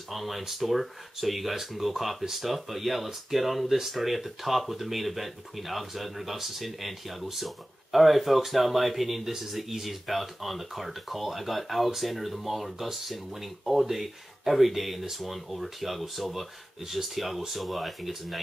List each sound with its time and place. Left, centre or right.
0.1 s speech: centre